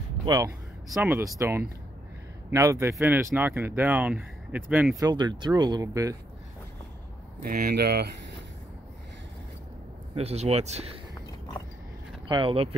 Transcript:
Well, some of the stone. Now that they finished knocking it down, it's been filtered through a little bit. And this is what's piled up.